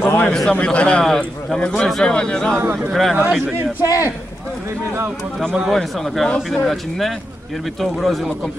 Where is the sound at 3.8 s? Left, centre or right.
Left.